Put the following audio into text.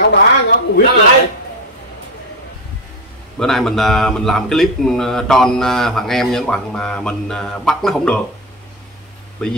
Đá nó cũng biết rồi. Bữa nay mình làm cái clip troll thằng em nha các bạn, mà mình bắt nó không được. Bị.